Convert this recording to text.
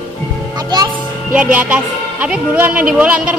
Atas. Ya di atas. Habib duluan main di bola, ntar.